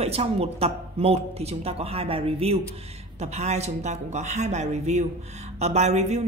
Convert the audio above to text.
Vậy trong một tập 1 thì chúng ta có hai bài review. Tập 2 chúng ta cũng có hai bài review. Ở bài review.